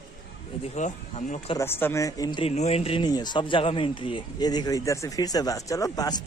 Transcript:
ये देखो हम लोग का रास्ता में entry, no entry नहीं है, सब जगह में एंट्री है। ये देखो इधर से फिर से बस, चलो बस।